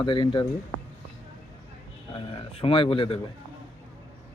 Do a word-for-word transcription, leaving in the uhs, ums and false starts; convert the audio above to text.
আমাদের ইন্টারভিউ সময় বলে দেবে।